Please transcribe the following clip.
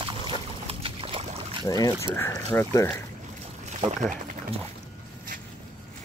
The answer right there. Okay, come on.